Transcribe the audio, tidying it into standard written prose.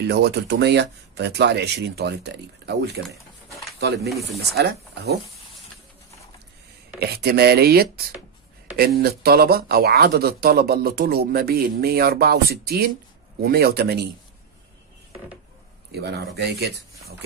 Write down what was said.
اللي هو 300، فيطلع لي 20 طالب تقريبا. أقول كمان طالب مني في المسألة اهو احتمالية ان الطلبة أو عدد الطلبة اللي طولهم ما بين 164 و 180. يبقى أنا هروح جاي كده اهو.